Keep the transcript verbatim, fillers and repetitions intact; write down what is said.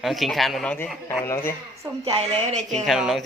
เอาคิงคานมาน้องสิคานมาน้องสิ สมใจแล้วได้เจอ คิงคานมาน้อง.